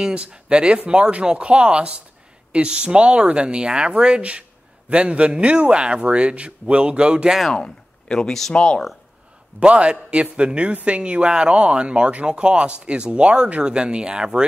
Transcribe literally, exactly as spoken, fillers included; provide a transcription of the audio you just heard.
That if marginal cost is smaller than the average, then the new average will go down. It'll be smaller. But if the new thing you add on, marginal cost, is larger than the average,